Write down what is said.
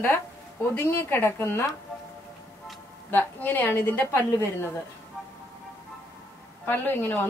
ഒതുങ്ങിക്കിടക്കുന്ന ഇങ്ങനെയാണ് ഇതിന്റെ പല്ലു വരുന്നത്. പല്ലു ഇങ്ങനെ വന്നു.